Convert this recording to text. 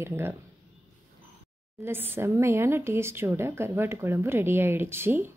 நல்ல செம்மையான டேஸ்ட்டோட கருவாட்டு குழம்பு ரெடி ஆயிடுச்சு.